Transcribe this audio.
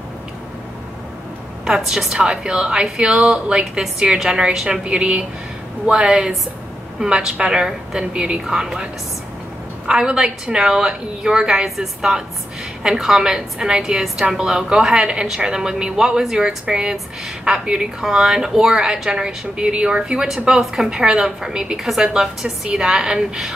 That's just how I feel. I feel like this year Generation of Beauty was much better than BeautyCon was. I would like to know your guys' thoughts and comments and ideas down below. Go ahead and share them with me. What was your experience at BeautyCon or at Generation Beauty, or if you went to both, compare them for me, because I'd love to see that, and